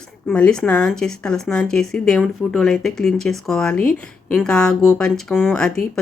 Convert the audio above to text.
మళ్ళీ స్నానం చేసి తల స్నానం చేసి దేవుడి ఫోటోలు అయితే క్లీన్ చేసుకోవాలి. ఇంకా గోపంచకం అది.